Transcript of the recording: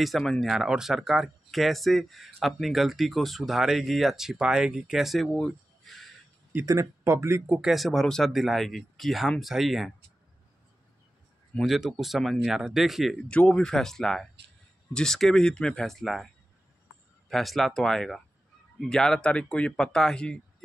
समझ नहीं आ रहा। और सरकार कैसे अपनी गलती को सुधारेगी या छिपाएगी, कैसे वो इतने पब्लिक को कैसे भरोसा दिलाएगी कि हम सही हैं? मुझे तो कुछ समझ नहीं आ रहा। देखिए, जो भी फैसला है, जिसके भी हित में फैसला है, फैसला तो आएगा। 11 तारीख को ये पता ही।